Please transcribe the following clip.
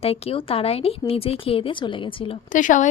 তাই কেউ তাড়ায়নি, নিজেই খেয়ে দিয়ে চলে গেছিলো। তো সবাই।